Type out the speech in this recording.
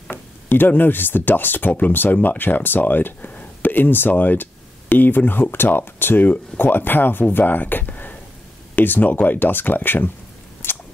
You don't notice the dust problem so much outside, but inside, even hooked up to quite a powerful vac, it's not great dust collection.